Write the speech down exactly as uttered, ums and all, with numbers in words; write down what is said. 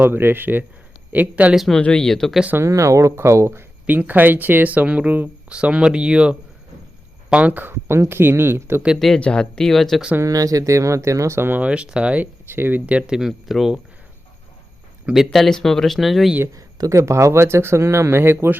રહેશે. એકતાલીસમાં જોઈએ તો કે સંજ્ઞા ઓળખાવો. પીંખાય છે સમરુ સમર્ય પાંખ પંખીની, તો કે તે જાતિવાચક સંજ્ઞા છે, તેમાં તેનો સમાવેશ થાય છે વિદ્યાર્થી મિત્રો. બેતાલીસમો પ્રશ્ન જોઈએ તો કે ભાવવાચક સંજ્ઞા મહેકવું.